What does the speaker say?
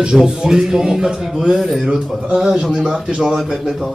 Je suis Patrick Bruel et l'autre, ah j'en ai marre, tes gens répètent mes paroles.